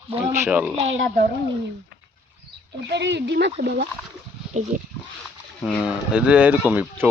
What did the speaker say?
ইনশাআল্লাহ। এটা ধরো নিয়ে এরপরে ডিম আছে বাবা, এই যে। এই যে এরকমই।